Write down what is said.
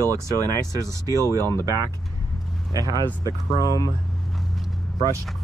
It looks really nice. There's a steel wheel in the back. It has the chrome, brushed.